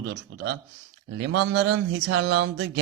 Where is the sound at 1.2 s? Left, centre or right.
Right.